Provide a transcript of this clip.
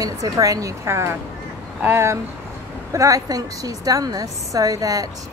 It's a brand new car. But I think she's done this so that